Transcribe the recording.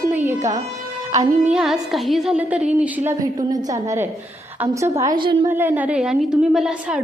नाही आहे का? आणि मी आज काही झालं तरी निशीला भेटूनच जाणार आहे. आमचं बाळ जन्माला येणार आहे आणि तुम्ही मला असं.